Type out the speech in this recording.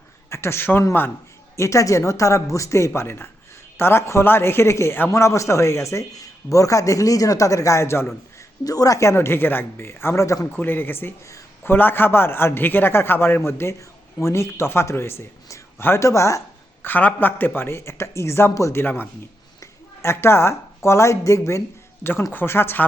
একটা সম্মান, এটা যেন তারা বুঝতেই পারে না। তারা খোলা রেখে রেখে এমন অবস্থা হয়ে গেছে, বোরখা দেখলেই যেন তাদের গায়ে জ্বলন, যে ওরা কেন ঢেকে রাখবে, আমরা যখন খুলে রেখেছি। খোলা খাবার আর ঢেকে রাখা খাবারের মধ্যে অনেক তফাৎ রয়েছে। হয়তোবা খারাপ লাগতে পারে, একটা এক্সাম্পল দিলাম। আপনি একটা কলাই দেখবেন যখন খোসা ছাড়।